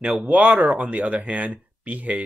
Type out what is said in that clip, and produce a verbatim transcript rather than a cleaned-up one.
Now water, on the other hand, behaves